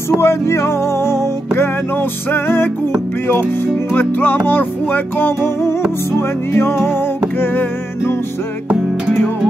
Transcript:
Sueño que no se cumplió, nuestro amor fue como un sueño que no se cumplió.